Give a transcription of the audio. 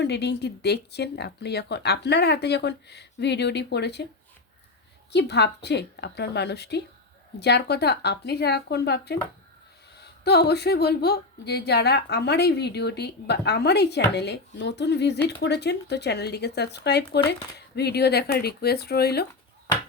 রিডিংটি দেখছেন, আপনি যখন আপনার হাতে যখন ভিডিওটি পড়েছে, কি ভাবছে আপনার মানুষটি যার কথা আপনি সারাক্ষণ ভাবছেন? তো অবশ্যই বলবো যে যারা আমার এই ভিডিওটি বা আমার এই চ্যানেলে নতুন ভিজিট করেছেন, তো চ্যানেলটিকে সাবস্ক্রাইব করে ভিডিও দেখার রিকোয়েস্ট রইল।